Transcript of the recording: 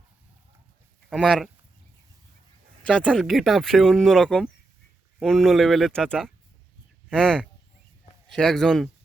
আমার চাচার get up সে অন্যরকম, অন্য লেভেলের চাচা। হ্যাঁ, সে একজন।